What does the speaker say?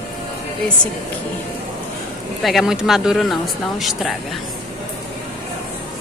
Esse aqui. Não pega muito maduro não, senão estraga.